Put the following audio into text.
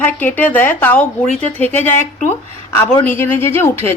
কেটে দেয় তাও গুঁড়িতে থেকে যায় একটু, আবারও নিজে নিজে যে উঠে।